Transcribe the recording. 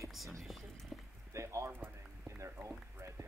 Gibt's doch nicht. They are running in their own thread. They